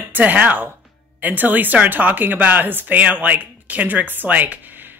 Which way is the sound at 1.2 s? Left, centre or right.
Right.